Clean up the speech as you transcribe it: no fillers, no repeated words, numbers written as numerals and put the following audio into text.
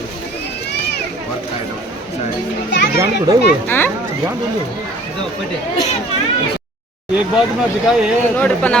Brand ಬಿಡು. ಆ? Brand ಒಂದು. एक बात मैं दिखाई. ನೋಡ್ರಪ್ಪ.